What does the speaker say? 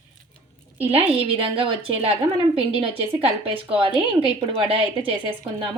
ఇలా ఈ విధంగా వచ్చేలాగా మనం పిండిని వచ్చేసి కలిపేసుకోవాలి. ఇంకా ఇప్పుడు వడ అయితే చేసేసుకుందాము.